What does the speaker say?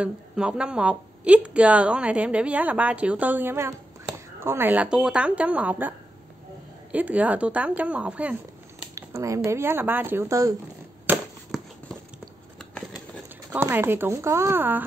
151 XG, con này thì em để với giá là 3,4 triệu nha mấy anh. Con này là tua 8.1 đó. XG tua 8.1 ha. Con này em để với giá là 3,4 triệu. Con này thì cũng có.